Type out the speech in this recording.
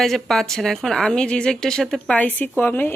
প্রাইজে পাচ্ছেন। এখন আমি রিজেক্টের সাথে পাইছি কমে।